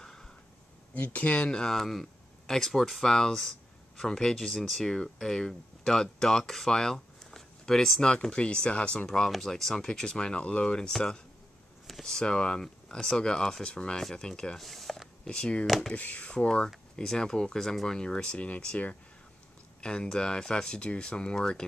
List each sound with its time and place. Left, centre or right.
0.9 s speech: left
1.5 s speech: centre
8.0 s speech: left
9.3 s speech: centre; by 10.9 s left
11.9 s speech: centre
14.6 s a sound: centre
15.2 s speech: left
15.6 s speech: centre
16.0 s speech: left
16.3 s speech: left
18.4 s speech: left
19.8 s speech: left